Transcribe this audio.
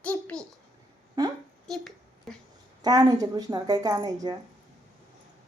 टिपी. हं? टिपी. काय आणायचं कृष्णाला? काय काय आणायचं?